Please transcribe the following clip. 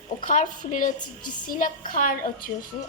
O kar fırlatıcısıyla kar atıyorsunuz.